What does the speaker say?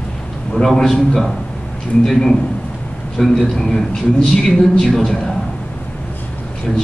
뭐라고 그랬습니까? 김대중 전 대통령 견식 있는 지도자다. 견식.